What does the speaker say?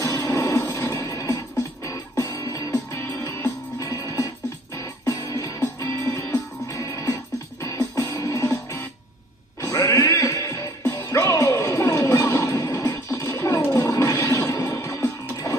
Ready? Go!